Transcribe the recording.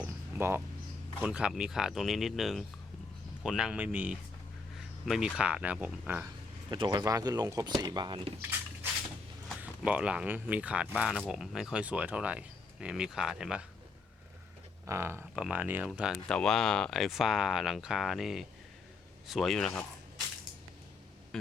เบาะคนขับมีขาดตรงนี้นิดนึง คนนั่งไม่มีขาดนะครับผม กระจกไฟฟ้าขึ้นลงครบ4บาน เบาะหลังมีขาดบ้างนะผม ไม่ค่อยสวยเท่าไหร่เนี่ยมีขาดเห็นปะ ประมาณนี้ครับทุกท่าน แต่ว่าไอ้ฝ้าหลังคานี่ สวยอยู่นะครับ